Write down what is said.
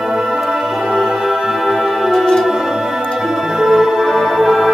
(no speech)